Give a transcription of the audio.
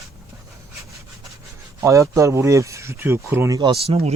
Ayaklar buraya hep sürtüyor kronik. Aslında buraya.